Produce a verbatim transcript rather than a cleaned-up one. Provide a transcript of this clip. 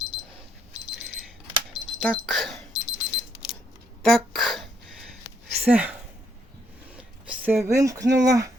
Так. Так. Все. Все вимкнула.